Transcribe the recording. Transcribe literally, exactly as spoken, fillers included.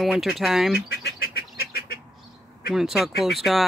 Winter time, when it's all closed off.